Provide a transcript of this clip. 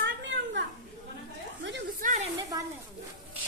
बाद में आऊंगा, मुझे गुस्सा आ रहा है, मैं बाद में आऊंगा।